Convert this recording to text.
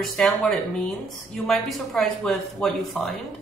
Understand what it means. You might be surprised with what you find.